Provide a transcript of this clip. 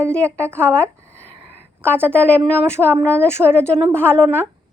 Healthy একটা খাবার। কাঁচা তেল এমনি আমাদের শরীরের জন্য ভালো না।